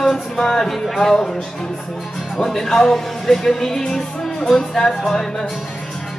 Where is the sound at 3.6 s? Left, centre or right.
Centre.